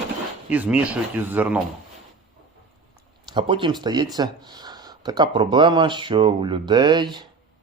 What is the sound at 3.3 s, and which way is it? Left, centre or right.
Speech, centre.